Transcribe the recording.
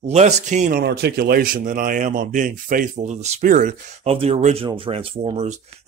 Less keen on articulation than I am on being faithful to the spirit of the original Transformers.